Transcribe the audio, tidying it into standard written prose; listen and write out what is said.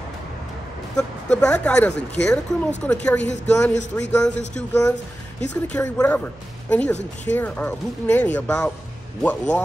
The bad guy doesn't care. The criminal's going to carry his gun, his 3 guns, his 2 guns. He's going to carry whatever. And he doesn't care a hootenanny about what law.